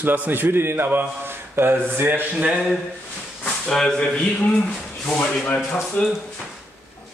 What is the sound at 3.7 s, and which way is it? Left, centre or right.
Speech, centre.